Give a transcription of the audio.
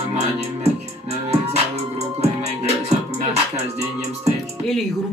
Money maker, навязал игру плеймейкер, жопа мясо, каждый день ем стейки. Или игру.